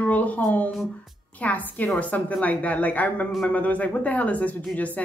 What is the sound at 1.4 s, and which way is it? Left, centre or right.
Speech, left.